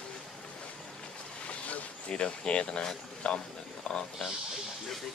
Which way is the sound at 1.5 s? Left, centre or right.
Left.